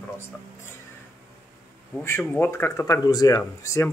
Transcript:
Просто. В общем, вот как-то так, друзья. Всем